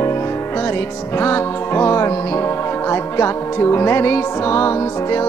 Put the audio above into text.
But it's not for me. I've got too many songs still.